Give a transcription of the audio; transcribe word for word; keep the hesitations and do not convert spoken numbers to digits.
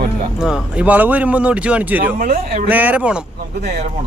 പറ്റില്ല. ആ, ഈ വളവ് വരുമ്പോ ഒന്ന് ഓടിച്ച് കാണിച്ചു തരുമോ? നമ്മള് എവിടെ- നേരെ പോണം. നമുക്ക് നേരെ പോണം.